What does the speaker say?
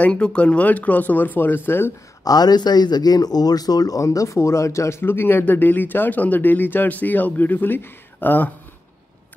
Trying to converge crossover for a sell. RSI is again oversold on the 4-hour charts. Looking at the daily charts, on the daily chart, see how beautifully